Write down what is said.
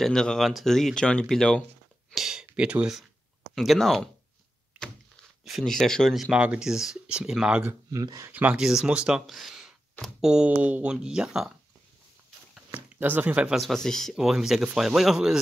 Der innere Rand, The Journey Below, Beartooth. Genau. Finde ich sehr schön. Ich mag dieses, ich mag dieses Muster. Und ja, das ist auf jeden Fall etwas, worauf ich mich sehr gefreut habe. Wo ich auch